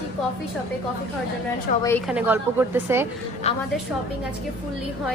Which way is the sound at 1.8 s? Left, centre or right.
Centre.